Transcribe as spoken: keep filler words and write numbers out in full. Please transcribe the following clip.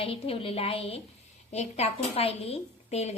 ठेवलेला आहे. एक टाकून पाहिली तेल.